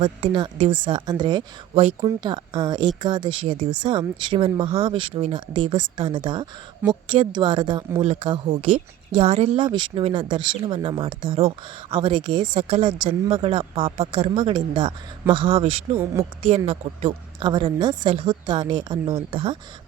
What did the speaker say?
ಅವತ್ತಿನ ದಿವಸ ಅಂದರೆ ವೈಕುಂಠ ಏಕಾದಶಿಯ ದಿವಸ ಶ್ರೀಮನ್ ಮಹಾವಿಷ್ಣುವಿನ ದೇವಸ್ಥಾನದ ಮುಖ್ಯದ್ವಾರದ ಮೂಲಕ ಹೋಗಿ ಯಾರೆಲ್ಲ ವಿಷ್ಣುವಿನ ದರ್ಶನವನ್ನು ಮಾಡ್ತಾರೋ ಅವರಿಗೆ ಸಕಲ ಜನ್ಮಗಳ ಪಾಪಕರ್ಮಗಳಿಂದ ಮಹಾವಿಷ್ಣು ಮುಕ್ತಿಯನ್ನು ಕೊಟ್ಟು ಅವರನ್ನು ಸಲಹುತ್ತಾನೆ ಅನ್ನುವಂತಹ.